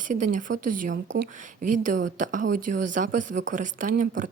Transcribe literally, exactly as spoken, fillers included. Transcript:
Засідання фотозйомку, відео та аудіозапис з використанням.